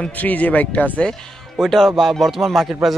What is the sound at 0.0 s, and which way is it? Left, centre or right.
Speech, left.